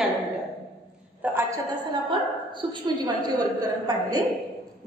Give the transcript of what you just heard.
Nanometre. तर आजच्या तासाला आपण सूक्ष्मजीवांचे वर्गीकरण पाहिले.